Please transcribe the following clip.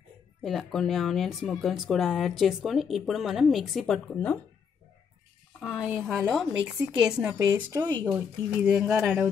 ఇలా కొన్ని ఆనియన్స్ ముక్కల్స్ కూడా యాడ్ చేసుకొని ఇప్పుడు మనం మిక్సీ పట్టుకుందాం. హలో, మిక్సీకి వేసిన పేస్ట్ ఇగో ఈ విధంగా రెడీ.